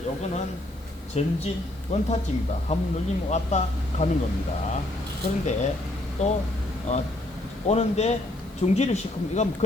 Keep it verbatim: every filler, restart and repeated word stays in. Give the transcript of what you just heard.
요거는 전진 원터치입니다. 한번 눌리면 왔다 가는 겁니다. 그런데 또 어, 오는데 중지를 시키면 이건.